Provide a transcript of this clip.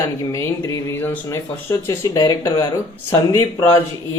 దానికి main 3 reasons ఉన్నాయి. First వచ్చేసి డైరెక్టర్ గారు సందీప్ రాజ్.